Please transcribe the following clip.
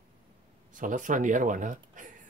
So let's run the other one, huh?